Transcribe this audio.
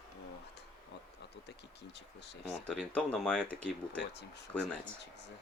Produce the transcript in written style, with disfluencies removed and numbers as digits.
От, а тут такий кінчик лишився. От, орієнтовно має такий бути Потім, що клинець. Кінчик.